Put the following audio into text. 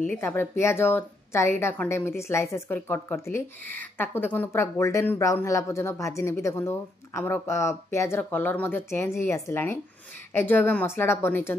ତାପରେ ପିଆଜ ଚାରିଟା ଖଣ୍ଡେ ଏମିତି ସ୍ଲାଇସେସ୍ କରି କଟ୍ କରିଥିଲି। ତାକୁ ଦେଖନ୍ତୁ, ପୁରା ଗୋଲ୍ଡେନ୍ ବ୍ରାଉନ୍ ହେଲା ପର୍ଯ୍ୟନ୍ତ ଭାଜି ନେବି। ଦେଖନ୍ତୁ, ଆମର ପିଆଜର କଲର୍ ମଧ୍ୟ ଚେଞ୍ଜ ହେଇ ଆସିଲାଣି। ଏ ଯେଉଁ ଏବେ ମସଲାଟା ବନେଇଛନ୍ତି।